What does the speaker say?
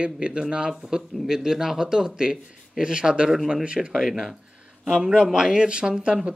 বেদনা হতে হতে এটা সাধারণ মানুষের হয় না। আমরা মায়ের সন্তান।